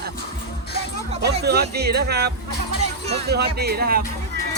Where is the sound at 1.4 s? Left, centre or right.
Right.